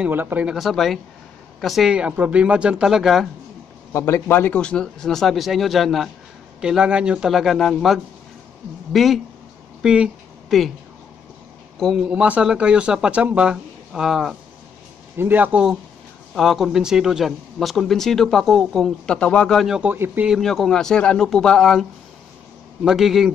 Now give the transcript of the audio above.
Wala pa rin nakasabay. Kasi ang problema dyan talaga, pabalik-balik ko sinasabi sa inyo dyan na kailangan nyo talaga ng mag BPT. Kung umasa lang kayo sa pachamba, hindi ako kumbinsido dyan. Mas kumbinsido pa ako kung tatawagan nyo ako, i-PM nyo ako nga, "Sir, ano po ba ang magiging